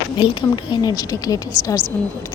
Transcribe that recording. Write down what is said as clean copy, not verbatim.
Welcome to Energetic Little Stars 143.